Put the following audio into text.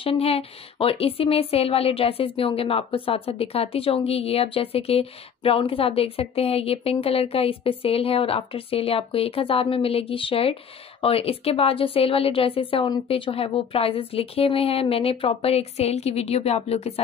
है और इसी में सेल वाले ड्रेसेस भी होंगे, मैं आपको साथ साथ दिखाती जाऊंगी। ये आप जैसे कि ब्राउन के साथ देख सकते हैं, ये पिंक कलर का इस पे सेल है और आफ्टर सेल ये आपको 1000 में मिलेगी शर्ट। और इसके बाद जो सेल वाले ड्रेसेस हैं उन पे जो है वो प्राइजेस लिखे हुए हैं। मैंने प्रॉपर एक सेल की वीडियो भी आप लोग के साथ।